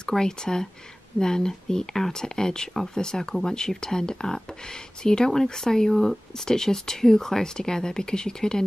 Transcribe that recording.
Greater than the outer edge of the circle once you've turned it up. So you don't want to sew your stitches too close together because you could end